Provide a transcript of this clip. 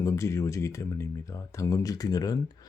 담금질이 이루어지기 때문입니다. 담금질 균열은